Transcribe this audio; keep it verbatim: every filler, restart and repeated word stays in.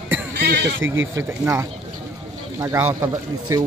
Deixa eu seguir em frente aqui na, na garrota de seu.